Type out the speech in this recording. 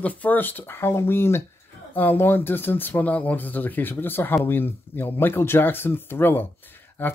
The first Halloween long distance, well, not long distance dedication, but just a Halloween, you know, Michael Jackson Thriller.